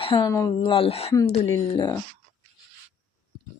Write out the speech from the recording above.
সুবহানাল্লাহ, আলহামদুলিল্লাহ।